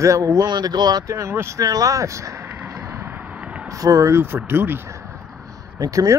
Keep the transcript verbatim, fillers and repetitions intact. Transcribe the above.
That were willing to go out there and risk their lives for you, for duty and community.